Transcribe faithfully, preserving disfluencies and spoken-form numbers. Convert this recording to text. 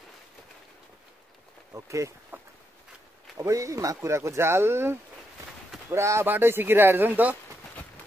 Okay, अब यही माकुराको जाल पुरा बाटै सिकिरहेको छ नि त।